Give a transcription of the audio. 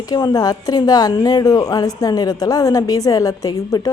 ಅದಕ್ಕೆ ಒಂದು 10ರಿಂದ 12 ಹಲಸಿನ ಹಣ್ಣು ಇರುತ್ತಲ್ಲ, ಅದನ್ನು ಬೀಜ ಎಲ್ಲ ತೆಗೆದ್ಬಿಟ್ಟು.